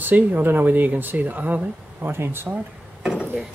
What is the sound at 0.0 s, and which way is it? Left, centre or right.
Speech, right.